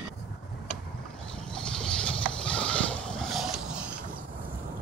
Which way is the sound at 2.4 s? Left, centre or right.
Centre.